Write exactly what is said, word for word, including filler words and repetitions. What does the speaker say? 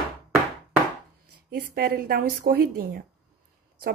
E espera ele dar uma escorridinha. Só